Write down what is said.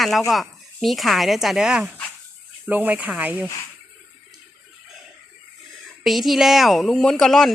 เราก็มีขายด้วยจ้ะเด้อ ลงไปขายอยู่ ปีที่แล้วลุงมนก็ร่อน